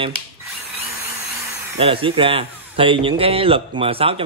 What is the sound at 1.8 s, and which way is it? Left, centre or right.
A man's voice, centre.